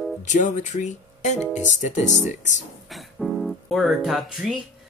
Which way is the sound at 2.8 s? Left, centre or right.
Centre.